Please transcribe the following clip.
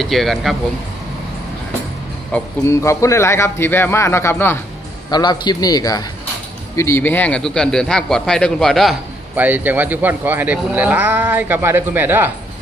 เจอกันครับผม ขอบคุณหลายๆครับที่แวะมาเนาะครับเนาะสำหรับคลิปนี้ก็ อยู่ดีไม่แห้งกันทุกท่านเดินทางปลอดภัยเด้อคุณพ่อเด้อไปจังหวัดชุมพรขอให้ได้บุญหลายๆกลับมาเด้อคุณแม่เด้อ